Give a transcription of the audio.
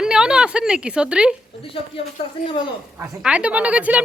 On আছেন নাকি চৌধুরী? সব কি অবস্থা, আছেন না ভালো? আমি তো মনে করছিলাম।